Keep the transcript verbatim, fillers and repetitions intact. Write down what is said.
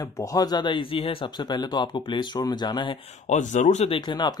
बहुत ज़्यादा इजी है। सबसे पहले तो आपको प्ले स्टोर में जाना है और ज़रूर से देख लेना आपके।